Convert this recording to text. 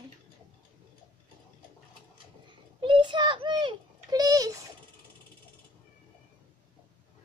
Please help me! Please!